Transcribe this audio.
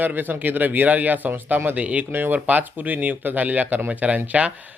पुनर्वसन केंद्र विरार या संस्थांमध्ये 1 नोव्हेंबर 5 पूर्वी नियुक्त झालेल्या कर्मचाऱ्यांच्या.